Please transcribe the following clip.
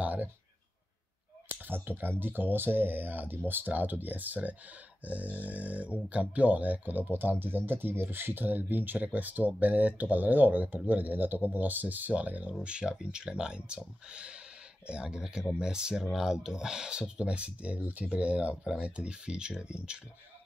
Ha fatto grandi cose e ha dimostrato di essere un campione. Ecco, dopo tanti tentativi è riuscito nel vincere questo benedetto pallone d'oro che per lui era diventato come un'ossessione che non riusciva a vincere mai, insomma. E anche perché con Messi e Ronaldo, soprattutto Messi negli ultimi periodi era veramente difficile vincerlo.